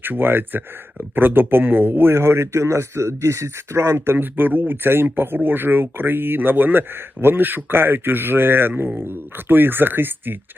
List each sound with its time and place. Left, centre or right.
0.0 s speech: right